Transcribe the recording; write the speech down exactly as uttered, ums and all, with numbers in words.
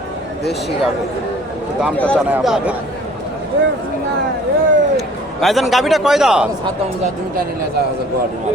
দেশি গাভী। দামটা জানাই আপনাদের। ভাইজান, গাভীটা কয় দাঁত?